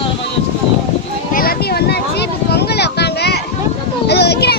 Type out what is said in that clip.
எல்லாத்தையும் வந்தாச்சு. இப்போ பொங்கல் வைப்பாங்க. அது வைக்கிறாங்க.